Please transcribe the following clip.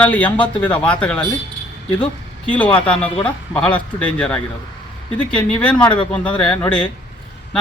ಅಲ್ಲಿ 80 ವಿಧ ವಾತಗಳಲ್ಲಿ ಇದು ಕೀಲುವಾತ ಅನ್ನೋದು ಕೂಡ ಬಹಳಷ್ಟು ಡೇಂಜರ್ ಆಗಿರೋದು. ಇದಕ್ಕೆ ನೀವೇನು ಮಾಡಬೇಕು ಅಂತಂದರೆ ನೋಡಿ.